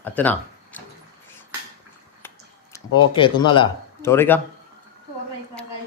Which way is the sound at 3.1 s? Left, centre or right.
Centre.